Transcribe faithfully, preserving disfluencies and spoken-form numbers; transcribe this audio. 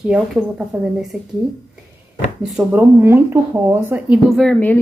Que é o que eu vou tá fazendo esse aqui. Me sobrou muito rosa e do vermelho.